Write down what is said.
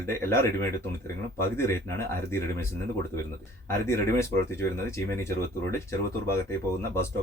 എല്ലാ റെഡിമെയ്ഡ് തുണിത്തരങ്ങളും പകുതി റേറ്റിനാണ് ആരതി റെഡിമെയ്ഡ്സിൽ നിന്ന് കൊടുത്തു വരുന്നത്. ആരതി റെഡിമെയ്ഡ്സ് പ്രവർത്തിച്ചു വരുന്നത് ചീമേനി ചെറുവത്തൂർ റോഡിൽ ചെറുവത്തൂർ ഭാഗത്തേക്ക് പോകുന്ന ബസ്.